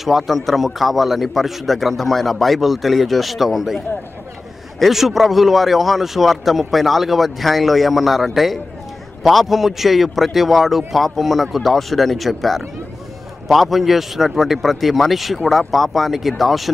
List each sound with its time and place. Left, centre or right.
0.0 s a man's voice: centre